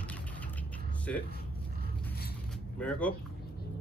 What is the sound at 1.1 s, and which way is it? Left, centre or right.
Speech, centre.